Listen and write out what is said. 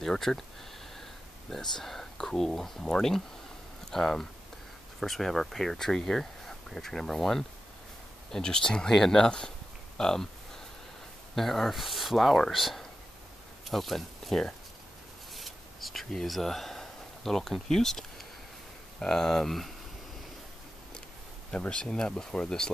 The orchard this cool morning. First we have our pear tree here, pear tree number one. Interestingly enough, there are flowers open here. This tree is a little confused. Never seen that before this.